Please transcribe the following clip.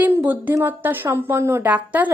বুদ্ধিমত্তা সম্পন্ন ডাক্তার।